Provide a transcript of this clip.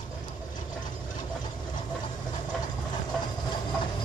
(no speech)